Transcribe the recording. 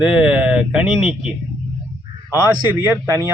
கணினிக்கு ஆசிரியர் தனியாக.